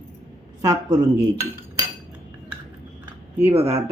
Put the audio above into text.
साफ करून घ्यायची. ही बघा.